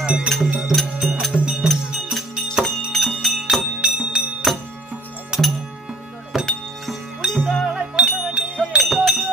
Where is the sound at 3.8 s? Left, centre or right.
Right.